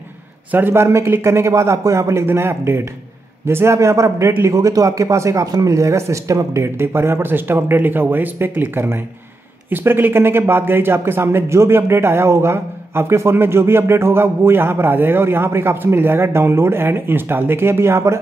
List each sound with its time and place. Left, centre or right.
0.5 s speech: right
2.2 s a man's voice: right